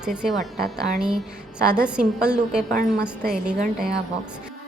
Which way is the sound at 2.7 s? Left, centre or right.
Right.